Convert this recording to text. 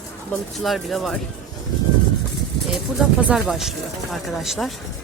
Balıkçılar bile var. Burada pazar başlıyor arkadaşlar.